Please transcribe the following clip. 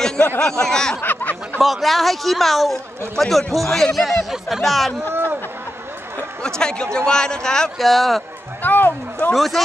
บอกแล้วให้ขี้เมามาจุดพลุก็อย่างเงี้ยไอ้สันดาน ว่าใช่เกือบจะว่านะครับ เออ ดูสิ